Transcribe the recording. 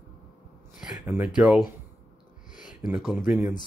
And a girl in a convenience.